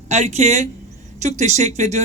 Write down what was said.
Erkeğe çok teşekkür ediyorum.